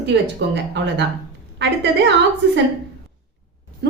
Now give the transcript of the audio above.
சுற்றி வச்சுக்கோங்க, அவ்வளோதான். அடுத்தது ஆக்சிஜன்.